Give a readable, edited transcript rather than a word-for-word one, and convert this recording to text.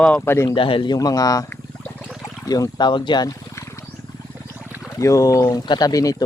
Pa din dahil yung tawag dyan, yung katabi nito.